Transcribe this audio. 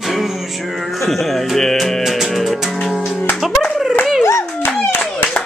Hoosier. Yeah.